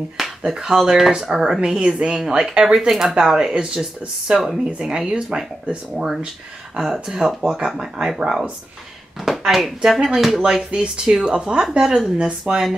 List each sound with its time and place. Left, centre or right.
0.4 s speech: centre
10.7 s speech: centre